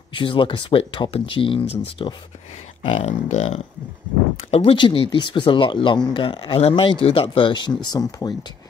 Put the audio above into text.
Which was like a sweat top and jeans and stuff. And originally this was a lot longer, and I may do that version at some point.